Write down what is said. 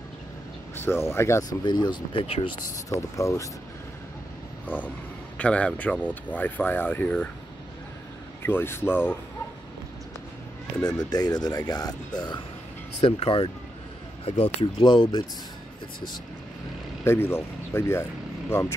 So I got some videos and pictures still to post. Kind of having trouble with Wi-Fi out here. It's really slow. And then the data that I got, the SIM card, I go through Globe. It's just maybe a little, maybe I, well, I'm